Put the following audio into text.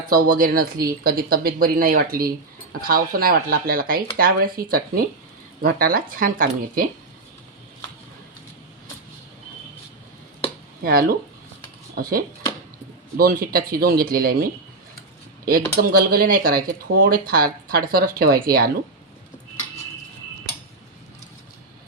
चव वगैरे नसली, कधी तब्येत बरी नाही वाटली, खावंसं नाही वाटलं आपल्याला काही, त्यावेळेस ही चटणी घटाला छान कामी येते. हे आलू असे 2 शिट्ट्यात शिजवून घेतलेले आहे मी. एकदम गलगले नाही करायचे, थोडे थाडसरच ठेवायचे हे आलू.